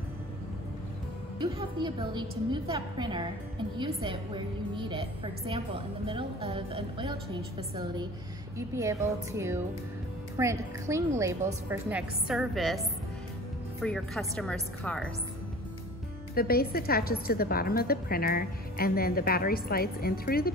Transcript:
You have the ability to move that printer and use it where you need it. For example, in the middle of an oil change facility, you'd be able to print clean labels for next service for your customers' cars. The base attaches to the bottom of the printer, and then the battery slides in through the